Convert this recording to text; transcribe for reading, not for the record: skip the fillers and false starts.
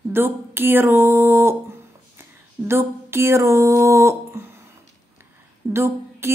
ദുക്കിറു, ദുക്കിറു.